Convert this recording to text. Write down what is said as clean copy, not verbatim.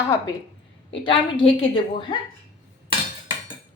হবে। এটা আমি ঢেকে দেবো। হ্যাঁ।